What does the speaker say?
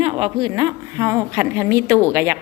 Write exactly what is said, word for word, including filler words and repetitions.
เนาะว่าพื้นเนาะเฮาคันคันมีตู้ก็อยาก